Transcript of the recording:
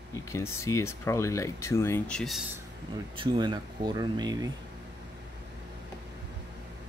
You can see it's probably like 2 inches or 2 1/4 maybe.